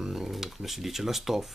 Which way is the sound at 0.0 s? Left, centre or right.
Centre.